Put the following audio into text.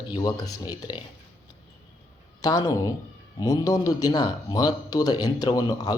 ಯುವಕ ಸ್ನೇಹಿತರೆ, ತಾನು ಮುಂದೊಂದು ದಿನ ಮಹತ್ವದ ಯಂತ್ರವನ್ನು.